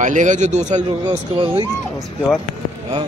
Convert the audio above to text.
लेगा जो 2 साल रुकेगा उसके बाद होगी। उसके बाद। हाँ।